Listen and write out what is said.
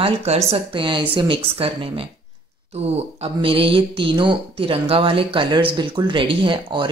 कर सकते हैं इसे मिक्स करने में। तो अब मेरे ये तीनों तिरंगा वाले कलर्स बिल्कुल रेडी है।